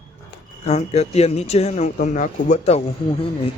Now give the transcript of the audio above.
કારણ કે અત્યારે નીચે છે ને, હું તમને આખું બતાવું હું હે ને.